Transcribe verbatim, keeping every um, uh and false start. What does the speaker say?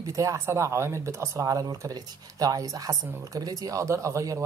بتاع سبع عوامل بتأثر على ال workability. لو عايز أحسن ال workability أقدر أغير.